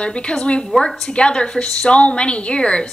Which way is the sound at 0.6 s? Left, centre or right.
Centre.